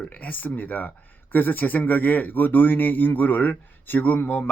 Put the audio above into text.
했습니다. 그래서 제 생각에 그 노인의 인구를 지금 뭐